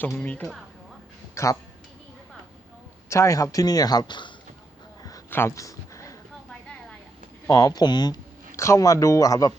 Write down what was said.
ตรงนี้ก็ ครับ ใช่ครับที่นี่อะครับ ครับ อ๋อผมเข้ามาดูอะครับแบบ